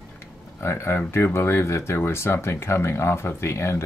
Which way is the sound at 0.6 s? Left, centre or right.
Left.